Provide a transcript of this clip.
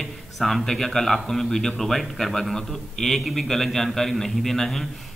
शाम तक या कल आपको मैं वीडियो प्रोवाइड करवा दूंगा। तो एक भी गलत जानकारी नहीं देना है।